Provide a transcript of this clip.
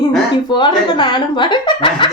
நீ போடுறத நானும்.